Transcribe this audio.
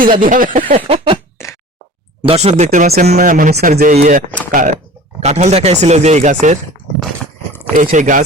দর্শক দেখতে পাচ্ছেন মনির স্যার যে কাঁঠাল দেখাইছিল যে এই গাছের, এই সেই গাছ।